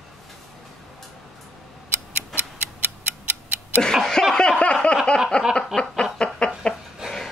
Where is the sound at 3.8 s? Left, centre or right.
Centre.